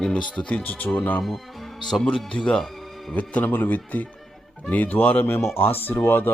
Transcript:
నిన్ను స్తుతించుచున్నాము. సమృద్ధిగా విత్తనములు విత్తి నీ ద్వారా మేము ఆశీర్వాద.